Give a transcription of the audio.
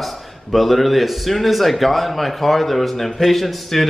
But literally as soon as I got in my car, there was an impatient student.